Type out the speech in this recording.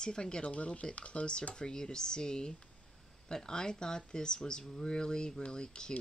See if I can get a little bit closer for you to see. But I thought this was really, really cute.